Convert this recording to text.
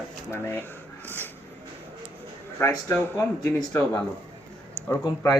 মানে প্রাইসটাও কম, জিনিসটাও ভালো, ওরকম প্রাইস।